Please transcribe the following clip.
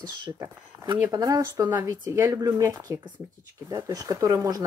Сшита. И мне понравилось, что она, видите, я люблю мягкие косметички, да, то есть, которые можно.